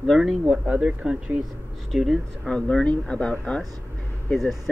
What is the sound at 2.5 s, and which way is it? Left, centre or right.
Speech, centre.